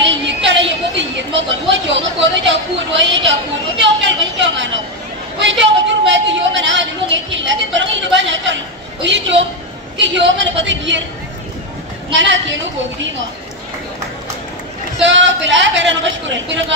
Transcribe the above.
Yit cɔl aye bɔ̈ ke yit mɔkɔn, wɔ cɔŋ ë koth ë cɔ kuut, wɔ ye cɔ kuut, wɔ cɔŋ cɔl bɛ̈ny cɔŋ anɔu. Wɔ cɔŋ ë jur mɛt ke yom ɛn aa luŋ ë kil, lakin bä rɔŋ yïn bäny acɔl, wɔ yï cɔŋ ke yom ɛn path ë diëër. Ŋan a kiën wɔ gok dï ŋɔ. So, fil akhir ana bashkur al firqa.